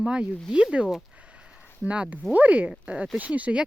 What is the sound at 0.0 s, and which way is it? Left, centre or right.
Speech, right.